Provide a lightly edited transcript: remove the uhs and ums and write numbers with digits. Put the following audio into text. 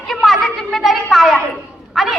की माझी जिम्मेदारी काय आहे आणि.